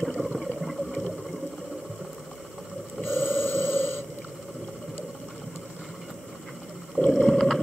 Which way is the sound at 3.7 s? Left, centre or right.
Left.